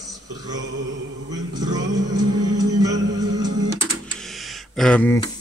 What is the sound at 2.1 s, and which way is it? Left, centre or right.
Music, right.